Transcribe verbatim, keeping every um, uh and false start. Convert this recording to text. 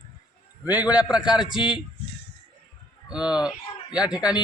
वेगवेगळ्या प्रकारची अ, या ठिकाणी.